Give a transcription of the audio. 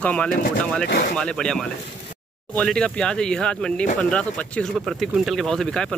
का माल है, मोटा माल है, ठोस माल है, बढ़िया माल है। क्वालिटी का प्याज है। यह आज मंडी में 1525 रुपये प्रति क्विंटल के भाव से बिका है।